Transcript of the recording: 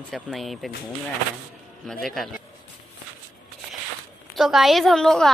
से अपना यहीं पे घूम रहे हैं, मज़े कर रहे हैं। तो गाइस हम लोग।